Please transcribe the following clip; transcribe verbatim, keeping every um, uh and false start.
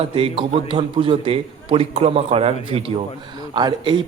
গোবর্ধন পুজোতে পরিক্রমা করার ভিডিও। আর এই।